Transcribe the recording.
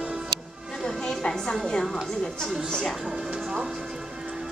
那个黑板上面哈，那个记一下。好。